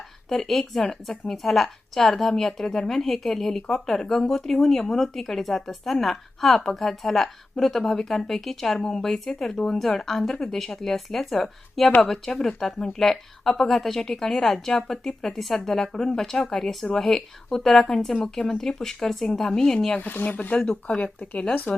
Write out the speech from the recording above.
तर एक जण जखमी झाला. चारधाम यात्रेदरम्यान हे हेलिकॉप्टर गंगोत्रीहून यमुनोत्रीकडे जात असताना हा अपघात झाला. मृत भाविकांपैकी 4 मुंबईचे तर 2 जण आंध्र प्रदेशातले असल्याचं याबाबतच्या वृत्तात म्हटलंय. अपघाताच्या ठिकाणी राज्य आपत्ती प्रतिसाद दलाकडून बचाव कार्य सुरू आहे. उत्तराखंडचे मुख्यमंत्री पुष्कर सिंग धामी यांनी या घटनेबद्दल दुःख व्यक्त केलं असून.